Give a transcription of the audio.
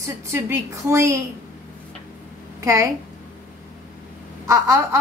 to be clean. Okay?